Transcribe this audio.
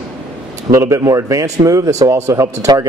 A little bit more advanced move. This will also help to target